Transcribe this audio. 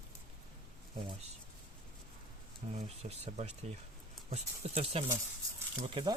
Ось. Ми все, бачите, їх. Ось це все ми викидаємо.